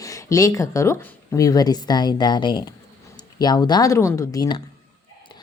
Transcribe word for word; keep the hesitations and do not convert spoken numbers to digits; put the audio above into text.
ಲೇಖಕರು ವಿವರಿಸ್ತಾ ಇದ್ದಾರೆ. ಯಾವುದಾದ್ರೂ ಒಂದು ದಿನ.